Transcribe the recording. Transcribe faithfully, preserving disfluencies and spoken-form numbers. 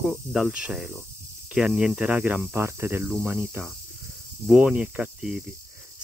Dal cielo che annienterà gran parte dell'umanità, buoni e cattivi.